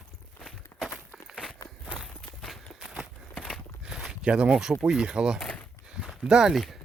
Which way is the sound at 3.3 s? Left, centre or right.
Centre.